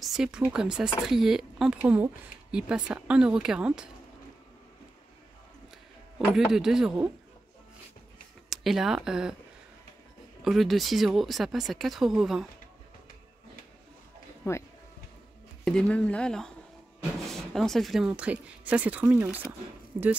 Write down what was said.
Ces pots comme ça striés en promo, ils passent à 1,40 € au lieu de 2 €. Et là, au lieu de 6 €, ça passe à 4,20 €. Ouais. Il y a des mêmes là, là. Ah non, ça je voulais montrer. Ça c'est trop mignon ça. Deux.